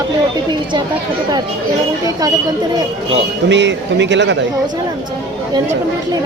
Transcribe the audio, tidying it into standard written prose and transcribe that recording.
आपले OTP विचारतात, photo काढतात, तेव्हा मग ते कागद बनते नाही. हो, तुम्ही केलं का ताई? हो, झालं आमचं. यांना पण भेटले.